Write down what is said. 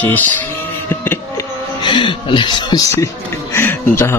Ada sosis. Entah.